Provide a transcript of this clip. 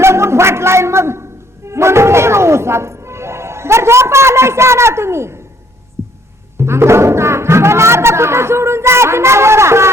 लंगूट फाटलाय मग म्हणून गेलो उसात. बर झोपा, लय शहाणा तुम्ही. अंगावर टाक, पण आता कुठं सोडून जायचं नाही बरं.